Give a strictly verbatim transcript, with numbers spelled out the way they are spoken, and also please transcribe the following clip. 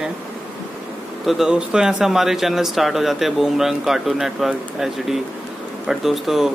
तो दोस्तों यहाँ से हमारे चैनल स्टार्ट हो जाते हैं, boomerang, cartoon network, H D. But दोस्तों।